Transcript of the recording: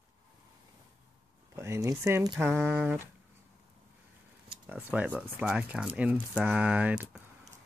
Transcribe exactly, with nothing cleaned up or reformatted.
Put in your SIM card. That's what it looks like on inside.